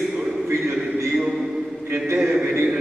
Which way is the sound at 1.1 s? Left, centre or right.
Centre.